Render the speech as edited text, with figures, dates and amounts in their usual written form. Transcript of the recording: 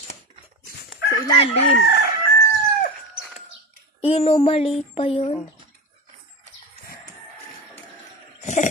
Sa ilalim. Yun o, maliit pa yun.